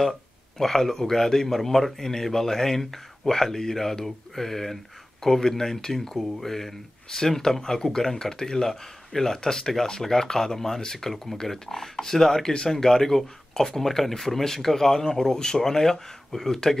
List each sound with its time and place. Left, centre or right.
0.0 s speech: centre